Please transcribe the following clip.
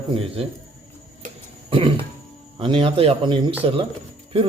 टाकून घ्यायचं आहे आणि आता आपण हे मिक्सरला फिरून.